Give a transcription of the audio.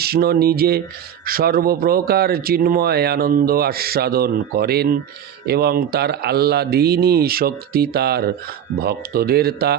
কৃষ্ণ নিজে সর্বপ্রকার চিন্ময় আনন্দ আস্বাদন করেন এবং তার আহ্লাদিনী শক্তি তার ভক্তদের তা।